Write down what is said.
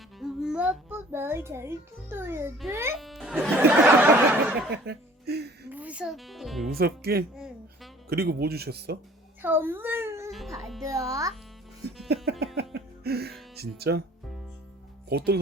엄마 아빠 말 잘 들어야 돼? 무섭게. 무섭게? 응. 그리고 뭐 주셨어? 선물은 받아. 진짜? 어떤